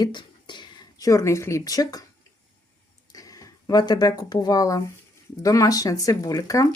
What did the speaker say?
Чорний хлібчик. В АТБ купувала. Домашня цибулька.